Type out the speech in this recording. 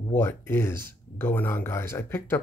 What is going on, guys? I picked up